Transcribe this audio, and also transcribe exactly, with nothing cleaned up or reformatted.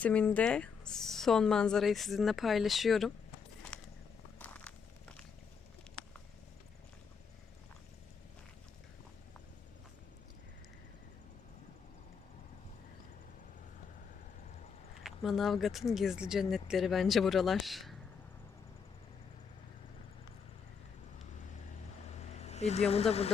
Mevsiminde son manzarayı sizinle paylaşıyorum. Manavgat'ın gizli cennetleri bence buralar. Videomu da burada.